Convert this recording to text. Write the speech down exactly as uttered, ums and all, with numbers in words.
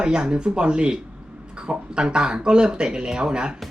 อีกอย่างหนึ่งฟุตบอลลีก ต่างๆ ก็เริ่มเตะกันแล้วนะ